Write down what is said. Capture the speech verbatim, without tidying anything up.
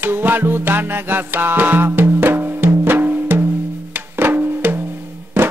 සුවලු දන ගසා.